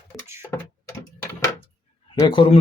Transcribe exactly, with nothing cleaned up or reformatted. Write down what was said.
Rekorumuz.